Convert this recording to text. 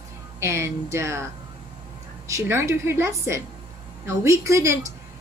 And she learned her lesson. Now, we couldn't.